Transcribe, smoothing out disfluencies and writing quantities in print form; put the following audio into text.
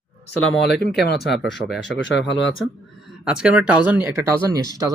আসসালামু আলাইকুম, কেমন আছেন আপনারা সবাই? আশা করি সবাই ভালো আছেন। আজকে আমরা একটা ট্রাউজার নিয়ে এসেছি।